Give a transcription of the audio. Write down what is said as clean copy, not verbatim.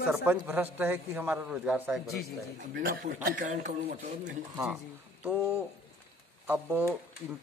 सरपंच भ्रष्ट है कि हमारा रोजगार सहायक भ्रष्ट है, बिना पुष्टिकरण का मतलब नहीं। हाँ, तो अब।